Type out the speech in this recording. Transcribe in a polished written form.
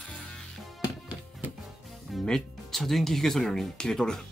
めっちゃ電気ひげ剃りのに切れとる。